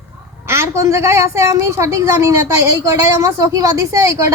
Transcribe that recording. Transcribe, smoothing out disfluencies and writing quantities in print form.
আর কোন জায়গায় আছে আমি সঠিক জানি না, তাই এই কটাই আমার চোখই বাঁধিছে, এই কটাই।